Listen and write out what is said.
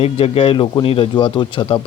અનેક જગ્યાએ લોકોની રજૂઆતો છતાં.